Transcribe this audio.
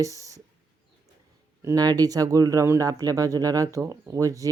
नाडीचा गोल round आपल्या बाजूला राहतो व जे.